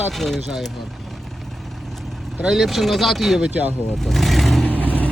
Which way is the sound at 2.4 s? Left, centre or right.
Centre.